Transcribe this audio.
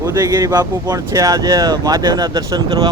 ઉદયગીરી બાપુ પણ છે આજે મહાદેવના દર્શન કરવા.